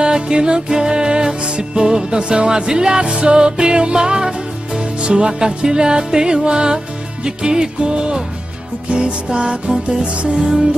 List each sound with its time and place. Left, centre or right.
0.0 s music: right